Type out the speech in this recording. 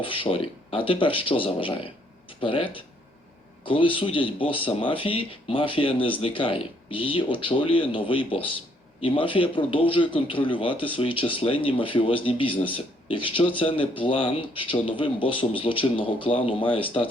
Офшорі. А тепер що заважає? Вперед? Коли судять боса мафії, мафія не зникає, її очолює новий бос. І мафія продовжує контролювати свої численні мафіозні бізнеси. Якщо це не план, що новим босом злочинного клану має стати